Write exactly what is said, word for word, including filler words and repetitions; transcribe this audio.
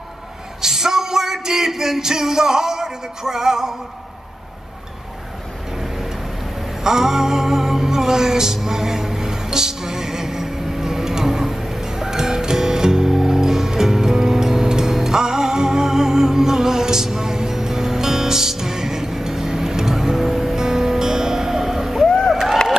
Somewhere deep into the heart of the crowd, I'm the last man standing. I'm the last man standing.